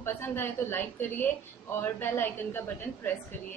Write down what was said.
पसंद आए तो लाइक करिए और बेल आइकन का बटन प्रेस करिए।